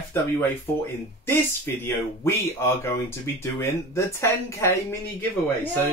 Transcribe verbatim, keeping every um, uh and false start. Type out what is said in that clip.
F W A four. In this video, we are going to be doing the ten K mini giveaway. So.